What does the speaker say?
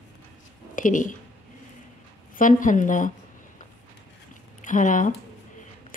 3, 1 फंदा हरा।